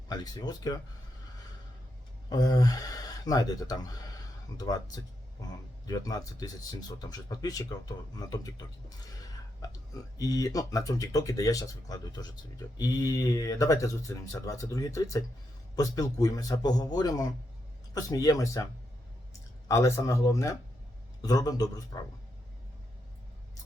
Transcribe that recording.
Олексія Оскера. Найдете там 20, по-моему, 19 700 там 6 подписчиков, то на том тиктоке. І, ну, на цьому тиктокі, де я зараз викладаю теж це відео. І давайте зустрінемося 22:30, поспілкуємося, поговоримо, посміємося. Але саме головне, зробимо добру справу.